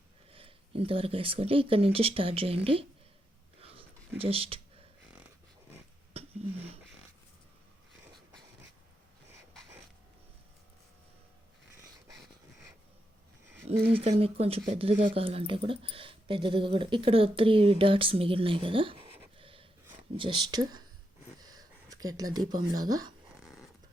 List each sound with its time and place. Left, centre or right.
0.3 s speech: right
3.6 s a sound: right
4.2 s speech: right
13.7 s speech: right
19.4 s snort: right
20.1 s speech: centre
21.4 s a sound: centre
22.8 s speech: centre
23.4 s snoring: centre